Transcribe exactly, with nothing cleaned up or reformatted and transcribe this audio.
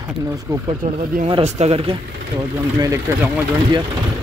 हमने उसको ऊपर चढ़वा दिया हमारा रास्ता करके। तो अभी हम मैं लेकर जाऊँगा जॉन डियर।